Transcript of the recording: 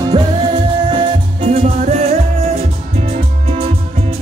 Te llevaré.